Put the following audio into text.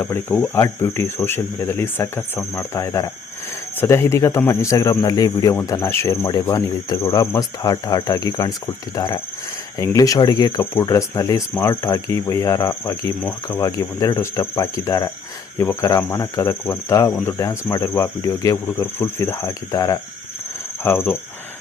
ಬಳಿಕವೂ hot beauty social ಮೀಡಿಯಾದಲ್ಲಿ ಸಖತ್ ಸೌಂಡ್ ಮಾಡ್ತಾ ಇದ್ದಾರೆ. ಸದ್ಯ ಇದೀಗ ತಮ್ಮ ಇನ್ಸ್ಟಾಗ್ರಾಮ್ನಲ್ಲಿ ವಿಡಿಯೋವೊಂದನ್ನು ಶೇರ್ ಮಾಡಿರುವ ನಿವೇದಿತಾ ಗೌಡ ಮಸ್ತ್ ಹಾಟ್ ಹಾಟ್ ಆಗಿ ಕಾಣಿಸಿಕೊಳ್ತಿದ್ದಾರೆ. ಇಂಗ್ಲಿಷ್ ಹಾಡಿಗೆ ಕಪ್ಪು ಡ್ರೆಸ್ನಲ್ಲಿ ಸ್ಮಾರ್ಟ್ ಆಗಿ, ವೈಯಾರವಾಗಿ, ಮೋಹಕವಾಗಿ ಒಂದೆರಡು ಸ್ಟೆಪ್ ಹಾಕಿದ್ದಾರೆ. ಯುವಕರ ಮನ ಕದಕುವಂತ ಒಂದು ಡ್ಯಾನ್ಸ್ ಮಾಡಿರುವ ವಿಡಿಯೋಗೆ ಹುಡುಗರು ಫುಲ್ ಫಿದಾ ಆಗಿದ್ದಾರೆ. ಹೌದು.